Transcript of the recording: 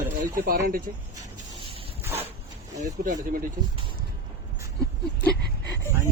ఇచ్చి పారంటే ఇచ్చి వేసుకుంటా సిమెంట్ ఇచ్చి.